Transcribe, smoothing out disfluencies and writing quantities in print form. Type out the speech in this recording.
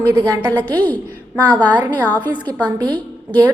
9 గంటలకి మా వారిని ఆఫీస్కి పంపి గేటు.